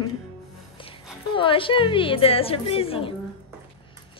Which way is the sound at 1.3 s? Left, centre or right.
Centre.